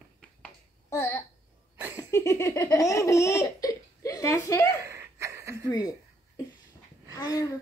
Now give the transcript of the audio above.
Maybe. That's it? I.